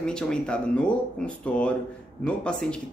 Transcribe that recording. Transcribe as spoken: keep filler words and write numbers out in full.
Aumentada no consultório, no paciente que